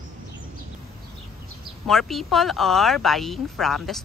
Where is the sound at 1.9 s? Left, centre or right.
Centre.